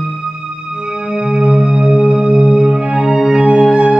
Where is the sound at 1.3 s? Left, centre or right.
Centre.